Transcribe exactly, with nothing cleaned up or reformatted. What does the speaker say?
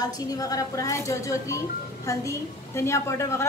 दालचीनी वगैरह पूरा है, जौजोत्री, हल्दी, धनिया पाउडर वगैरह।